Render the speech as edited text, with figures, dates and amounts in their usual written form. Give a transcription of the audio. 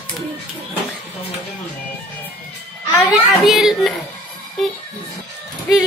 अभी।